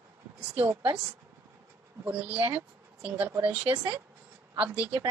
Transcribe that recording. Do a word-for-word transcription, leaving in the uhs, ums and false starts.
इसके ऊपर बुन लिया है सिंगल क्रोशिया से। अब देखिए।